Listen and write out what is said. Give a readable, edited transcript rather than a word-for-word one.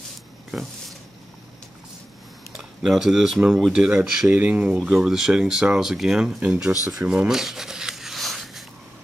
Okay. Now to this, remember we did add shading. We'll go over the shading styles again in just a few moments.